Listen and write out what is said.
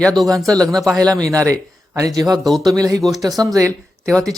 या दोघांचं लग्न पाहायला मिळणार आहे. आणि जेव्हा गौतमीला ही गोष्ट समजेल तेव्हा तिच्या